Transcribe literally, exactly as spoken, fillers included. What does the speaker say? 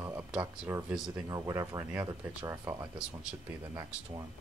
Abducted or visiting or whatever in the other picture, I felt like this one should be the next one.